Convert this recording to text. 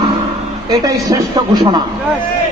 এটাই শ্রেষ্ঠ ঘোষণা।